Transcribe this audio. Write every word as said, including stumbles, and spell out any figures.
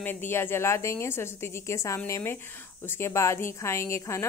में दिया जला देंगे सरस्वती जी के सामने में, उसके बाद ही खाएंगे खाना।